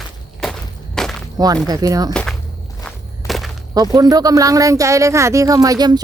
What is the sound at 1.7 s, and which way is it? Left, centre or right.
Speech, centre.